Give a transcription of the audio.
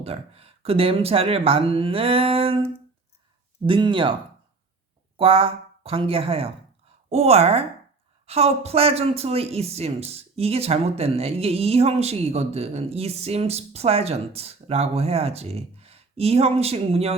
Odor. 그 냄새를 맡는 능력과 관계하여. Or how pleasantly it seems. 이게 잘못됐네. 이게 이 형식이거든. It seems pleasant 라고 해야지. 이 형식 문형.